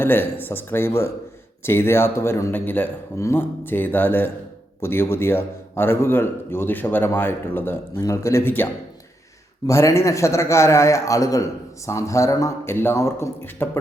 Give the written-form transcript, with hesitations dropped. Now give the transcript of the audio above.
Subscribe ചെയ്യാത്തവരുണ്ടെങ്കിൽ ഒന്ന് ചെയ്താൽ പുതിയ പുതിയ അറിവുകൾ ജ്യോതിഷപരമായിട്ടുള്ളത് നിങ്ങൾക്ക് ലഭിക്കാം. ഭരണി നക്ഷത്രക്കാരായ ആളുകൾ സാധാരണ എല്ലാവർക്കും ഇഷ്ടപ്പെടുന്ന.